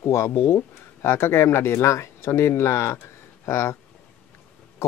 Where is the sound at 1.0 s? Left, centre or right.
Left.